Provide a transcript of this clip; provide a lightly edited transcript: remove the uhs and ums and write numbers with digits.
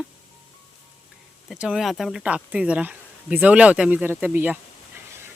त्याच्यामुळे आता म्हटलं टाकते जरा. भिजवल्या होत्या मी जरा त्या बिया.